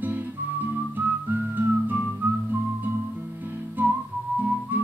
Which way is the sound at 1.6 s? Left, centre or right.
Right.